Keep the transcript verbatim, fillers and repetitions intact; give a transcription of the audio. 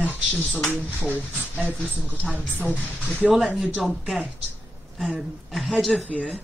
Connections are reinforced every single time. So if you're letting your dog get um, ahead of you,